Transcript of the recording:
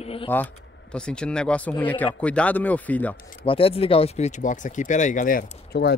Ó, tô sentindo um negócio ruim aqui, ó. Cuidado, meu filho, ó. Vou até desligar o Spirit Box aqui. Pera aí, galera. Deixa eu guardar.